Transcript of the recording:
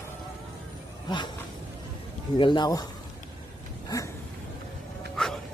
Hingal na ako.